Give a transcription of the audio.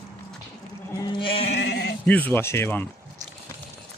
100 baş heyvan.